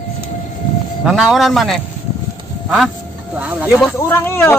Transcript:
Nanaonan maneh? Hah? Ieu bos urang ieu.